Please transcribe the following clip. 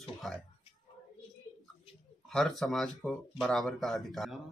सुखाए। हर समाज को बराबर का अधिकार।